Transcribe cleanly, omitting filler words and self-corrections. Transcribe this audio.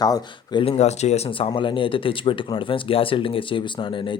Welding చేయాల్సిన సామాన్లన్నీ అయితే తెచ్చి పెట్టుకున్నాడు friends. Gas welding అయితే చేపిస్తున్నాను నేనైతే.